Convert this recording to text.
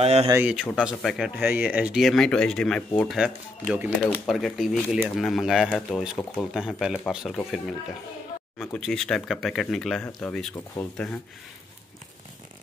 आया है ये छोटा सा पैकेट है, ये HDMI to HDMI port है जो कि मेरे ऊपर के टीवी के लिए हमने मंगाया है। तो इसको खोलते हैं पहले पार्सल को, फिर मिलते हैं। में कुछ इस टाइप का पैकेट निकला है, तो अभी इसको खोलते हैं।